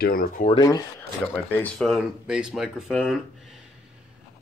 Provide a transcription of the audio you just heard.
Doing recording. I got my bass microphone.